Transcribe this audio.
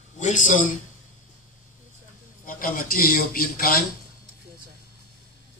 Wilson, ka ka ma tye iye obin kany.